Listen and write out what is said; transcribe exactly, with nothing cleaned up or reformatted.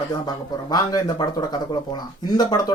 பத்தி தான் பார்க்க போறோம். வாங்க, இந்த படத்தோட கதைக்குள்ள போகலாம். இந்த படத்தோட.